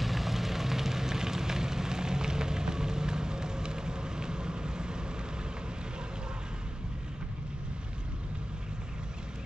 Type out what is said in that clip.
(no speech)